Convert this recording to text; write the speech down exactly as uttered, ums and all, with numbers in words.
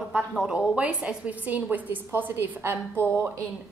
But not always, as we've seen with this positive um, bore in.